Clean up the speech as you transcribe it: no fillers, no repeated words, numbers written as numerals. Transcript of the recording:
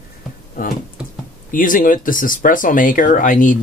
Using with this espresso maker, I need